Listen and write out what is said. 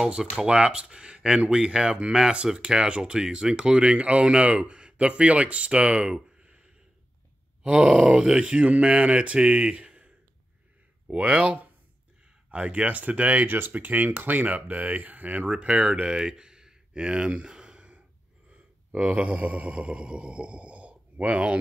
Have collapsed, and we have massive casualties, including, oh no, the Felixstowe. Oh, the humanity. Well, I guess today just became cleanup day and repair day, and oh, well,